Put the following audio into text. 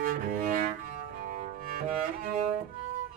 (no speech)